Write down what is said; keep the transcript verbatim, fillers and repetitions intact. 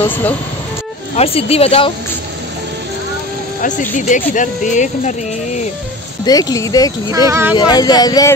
दोस्त लोग। और सिद्धि बताओ, और सिद्धि देख इधर देख ना रे, देख ली देख ली देख ली।